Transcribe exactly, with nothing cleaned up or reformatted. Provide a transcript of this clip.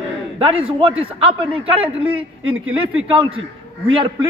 That is what is happening currently in Kilifi County. We are pleading.